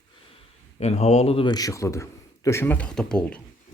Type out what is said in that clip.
Yəni havalıdır və işıqlıdır. Döşəmə taxta poldur.